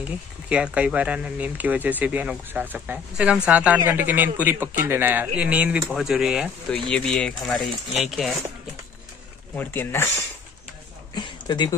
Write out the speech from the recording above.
क्योंकि यार कई बार है ना नींद की वजह से भी है ना गुस्सा आ सकता है। कम से कम 7-8 घंटे की नींद पूरी पक्की लेना यार, ये नींद भी बहुत जरूरी है। तो ये भी एक हमारे यहीं के हैं मूर्ति अन्ना। तो दीपू।